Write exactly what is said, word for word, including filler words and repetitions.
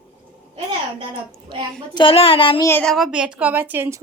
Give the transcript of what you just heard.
চলো, আর আমি এই দেখো bed cover change.